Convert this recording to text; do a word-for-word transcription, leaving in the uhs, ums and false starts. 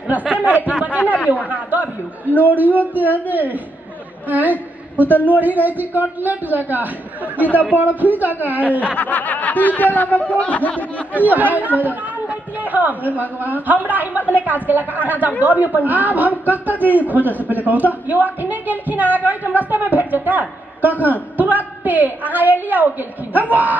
रस्ते में हेथिन, बतेने अबियौ, अहाँ दऽ अबियौ। लोढ़ियो तेहने आँय, ओ तऽ लोढ़ी रहै छै कटलेट जकाँ, ई तऽ बर्फी जकाँ है। ई देलामे कोन हेतै? की हाल भऽ जायत? प्राण दैतियै हम। हे भगवान, हमरा हिम्मत नहि काज केलक, अहाँ जाउ दऽ अबियौ पंडित। आब हम कतऽ जइयै खोजऽ से पहिले कहू तऽ? यौ अखने गेलखिन अहाँके ओहिठाम रस्ते में भेट जेतै। कखन? तुरत्ते अहाँ एलियै ओ गेलखिन। हे वाह!